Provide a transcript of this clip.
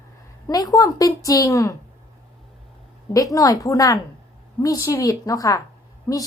ในความเป็นจริง เด็กน้อยผู้นั้นมีชีวิตเนาะค่ะ มี